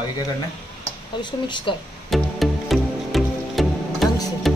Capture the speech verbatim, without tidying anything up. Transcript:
आगे क्या करना है? अब इसको मिक्स कर ढंग से।